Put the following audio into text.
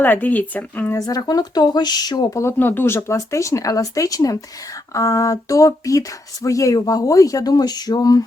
Але дивіться, за рахунок того, що полотно дуже пластичне, еластичне, то під своєю вагою, я думаю, що